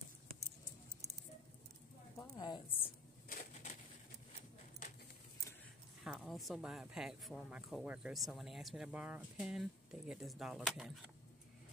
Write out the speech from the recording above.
But I also buy a pack for my coworkers, so when they ask me to borrow a pen, they get this dollar pen.